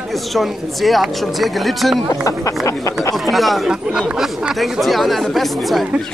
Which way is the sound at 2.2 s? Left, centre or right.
Left.